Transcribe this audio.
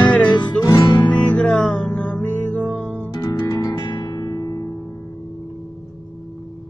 Eres tú mi gran amigo.